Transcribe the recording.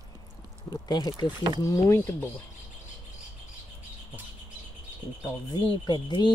Uma terra que eu fiz muito boa. Ó, tem pauzinho, pedrinha.